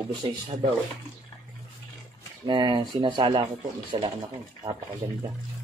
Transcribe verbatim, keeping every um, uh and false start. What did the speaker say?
Ubos na yung sabaw. Na sinasala ko po, may salaan ako. Napakaganda.